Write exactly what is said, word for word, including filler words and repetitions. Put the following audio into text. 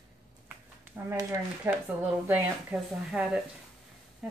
My measuring cup's a little damp because I had it.